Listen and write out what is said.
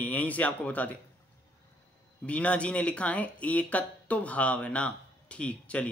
यहीं से आपको बता दें, बीना जी ने लिखा है एकत्व भावना, ठीक। चलिए।